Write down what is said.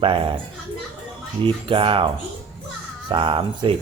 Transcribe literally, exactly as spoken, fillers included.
แปด ยี่สิบเก้า สามสิบ